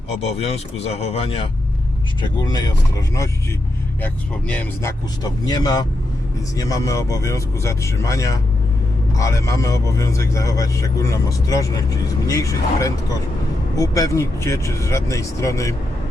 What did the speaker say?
Obowiązku zachowania szczególnej ostrożności. Jak wspomniałem, znaku stop nie ma, więc nie mamy obowiązku zatrzymania, ale mamy obowiązek zachować szczególną ostrożność, czyli zmniejszyć prędkość, upewnić się, czy z żadnej strony